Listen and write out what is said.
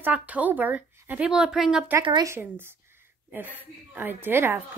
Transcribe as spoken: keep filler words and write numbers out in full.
It's October, and people are putting up decorations. If I did have